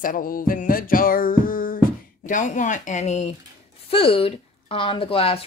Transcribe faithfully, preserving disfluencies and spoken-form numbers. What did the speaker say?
Settled in the jars. Don't want any food on the glass.